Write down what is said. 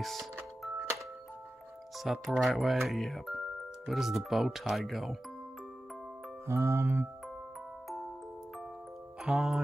Is that the right way? Yep. Where does the bow tie go?